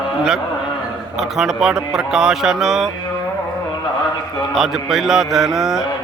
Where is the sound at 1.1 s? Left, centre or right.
Centre.